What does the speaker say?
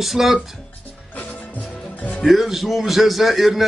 وصلت يلزم الجزائر.